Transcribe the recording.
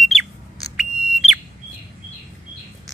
(no speech)